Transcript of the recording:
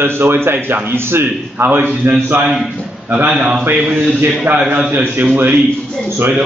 的时候会再讲一次，它会形成酸雨。那刚才讲的飞灰就是这些飘来飘去的悬浮微粒，所谓的。